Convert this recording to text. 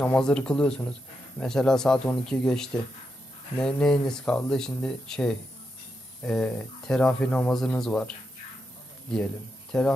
Namazları kılıyorsunuz. Mesela saat 12 geçti. Neyiniz kaldı? Şimdi teravih namazınız var diyelim. Teravih.